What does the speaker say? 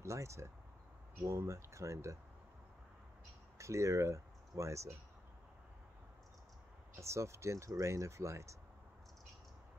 Lighter, warmer, kinder, clearer, wiser. A soft, gentle rain of light.